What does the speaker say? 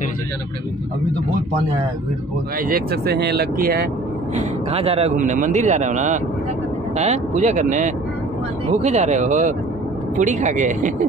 जाना पड़ेगा। अभी तो बहुत पानी आया है, भीड़ बहुत। भाई देख सकते हैं लक्की है। कहाँ जा रहा है घूमने? मंदिर जा रहे हो ना? हैं पूजा करने? भूखे जा रहे हो? पूड़ी खा के।